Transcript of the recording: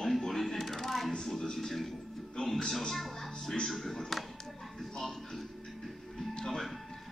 王国立那边，你负责去监控，等我们的消息，随时配合抓捕。好，散会。